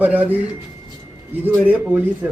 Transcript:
പരാതിയിൽ ഇതുവരെ പോലീസ്.